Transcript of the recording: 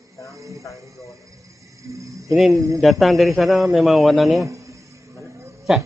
Ini datang dari sana memang warna ni. Cat.